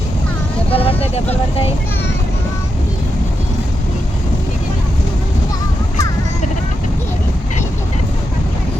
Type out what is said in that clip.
దెబ్బలు పడతాయి, దెబ్బలు పడతాయి.